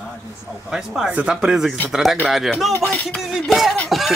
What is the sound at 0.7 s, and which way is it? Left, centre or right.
Speech, centre.